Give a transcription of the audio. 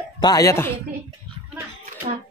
Tah aya tah.